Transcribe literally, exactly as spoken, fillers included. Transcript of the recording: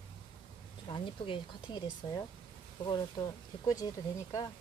좀 안 이쁘게 커팅이 됐어요. 그거를 또 뒷꽂이 해도 되니까.